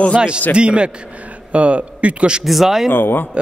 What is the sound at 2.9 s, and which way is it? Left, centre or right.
Speech, left.